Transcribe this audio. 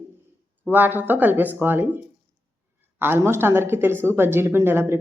వాటర్తో కలిపేసుకోవాలి. ఆల్మోస్ట్ అందరికీ తెలుసు బజ్జీల పిండి ఎలా ప్రిపేర్.